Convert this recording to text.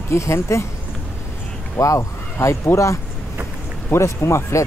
Aquí, gente, wow, hay pura espuma flat.